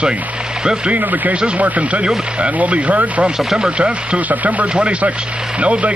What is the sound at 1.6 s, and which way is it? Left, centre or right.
Speech, right.